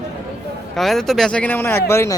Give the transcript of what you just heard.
কাকাদের তো বেচা কিনা মনে হয় একবারই নাই।